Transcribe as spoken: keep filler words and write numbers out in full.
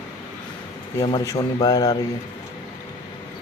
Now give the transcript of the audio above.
ये हमारी सोनी बाहर आ रही है।